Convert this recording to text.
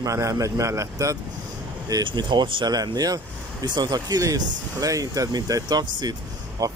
Elmegy melletted, és mintha ott se lennél. Viszont ha kilépsz, leinted, mint egy taxit,